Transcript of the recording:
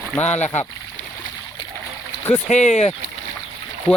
มาแล้วครับ คือเท